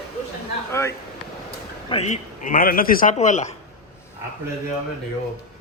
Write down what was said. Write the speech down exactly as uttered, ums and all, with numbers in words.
ભાઈ, મારે નથી સાટવાલા. આપણે જે આવે ને એવો.